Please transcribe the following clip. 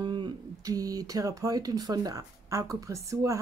Die Therapeutin von der Akupressur